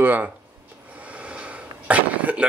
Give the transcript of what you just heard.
Now